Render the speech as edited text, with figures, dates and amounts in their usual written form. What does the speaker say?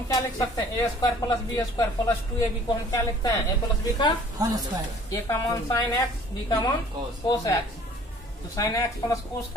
क्या लिख सकते हैं? A square plus b square plus 2ab को हम क्या लिखते हैं? ए प्लस बी का होल स्क्वायर। ए का मान sine x, B का मान कोस एक्स, तो sine x plus cos.